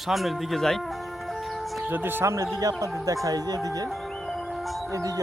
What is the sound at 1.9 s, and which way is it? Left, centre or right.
Speech, right.